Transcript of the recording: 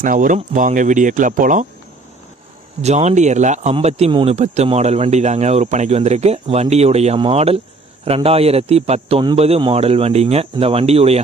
வரும். வாங்க வீடியோக்குள்ள போகலாம். ஜாண்டியரில் 5310 மாடல் வண்டி தாங்க விற்பனைக்கு வந்திருக்கு. வண்டியுடைய மாடல் 2019 மாடல் வண்டிங்க. இந்த வண்டியுடைய